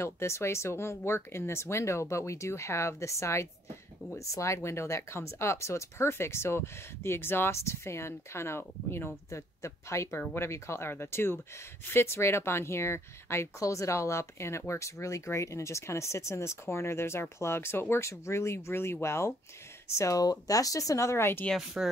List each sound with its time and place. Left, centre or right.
0.0 s speech: left
20.0 s speech: left
21.8 s speech: centre